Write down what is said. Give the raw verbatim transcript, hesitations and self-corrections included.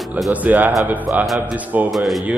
Like I said, I have it. I have this for over a year.